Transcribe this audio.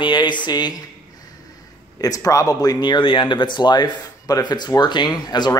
The AC, it's probably near the end of its life, but if it's working as a